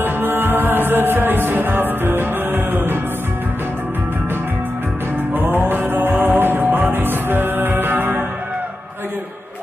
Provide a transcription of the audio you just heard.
Nights are chasing afternoons. All in all, your money spent. Thank you.